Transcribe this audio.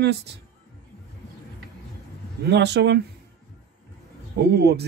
Нашего лобзика.